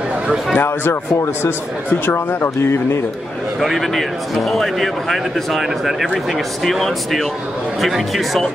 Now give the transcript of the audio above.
Now, is there a forward assist feature on that, or do you even need it? Don't even need it. So the whole idea behind the design is that everything is steel on steel, QPQ salt.